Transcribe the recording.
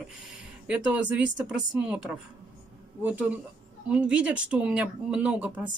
Это зависит от просмотров. Вот он видит, что у меня много просмотров.